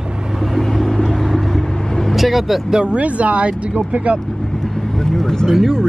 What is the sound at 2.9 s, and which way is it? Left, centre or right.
Speech, right.